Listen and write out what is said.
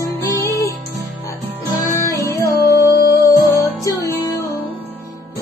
Me, I my all to you.